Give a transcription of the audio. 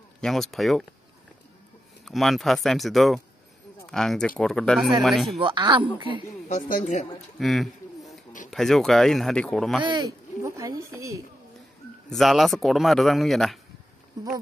Yang os phaio. Man first time se do. Ang je crocodile nukmani. First time khe. Phaijak ka in hadi kotorma. Ei, bo phai si. Jala se kotorma rwjak nukya na.